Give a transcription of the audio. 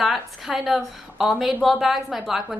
That's kind of all Madewell bags. My black ones.